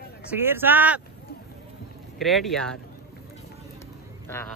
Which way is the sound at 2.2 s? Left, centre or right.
Centre.